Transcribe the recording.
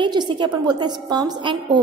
जिसे कि अपन बोलते हैं स्पर्म्स एंड।